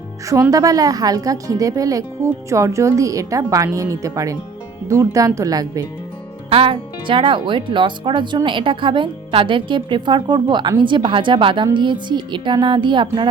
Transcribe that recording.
সন্ধ্যাবেলায় হালকা খিদে পেলে খুব চটজলদি এটা বানিয়ে নিতে পারেন, দুর্দান্ত লাগবে। আর যারা ওয়েট লস করার জন্য এটা খাবেন তাদেরকে প্রেফার করব, আমি যে ভাজা বাদাম দিয়েছি এটা না দিয়ে আপনারা